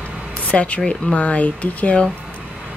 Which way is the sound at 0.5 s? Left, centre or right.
Left.